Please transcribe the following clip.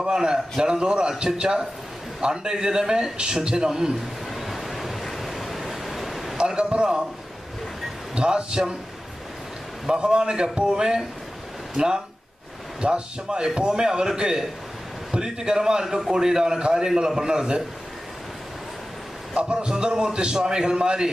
பகவானை தினந்தோறும் அர்ச்சிச்சா அன்றைய தினமே சுதினம். அதுக்கப்புறம் தாஸ்யம், பகவானுக்கு எப்பவுமே நாம் தாஸ்யமாக எப்பவுமே அவருக்கு பிரீத்திகரமாக இருக்கக்கூடியதான காரியங்களை பண்ணுறது. அப்புறம் சுந்தரமூர்த்தி சுவாமிகள் மாதிரி.